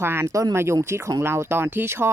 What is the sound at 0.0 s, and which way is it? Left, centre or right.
Speech, right.